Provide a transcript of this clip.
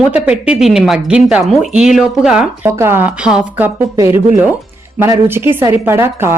మూత పెట్టి దీన్ని మగ్గింతాము. ఈ లోపుగా ఒక హాఫ్ కప్పు పెరుగులో మన రుచికి సరిపడా